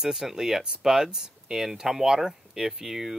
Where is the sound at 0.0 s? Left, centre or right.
Centre.